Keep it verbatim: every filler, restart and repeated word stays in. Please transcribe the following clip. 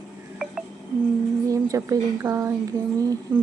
ఏం చెప్పేది ఇంకా ఇంకేమి.